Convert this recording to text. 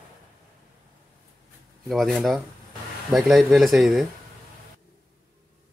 இதில் பார்த்தீங்கன்னா back light வேலை செய்யுது.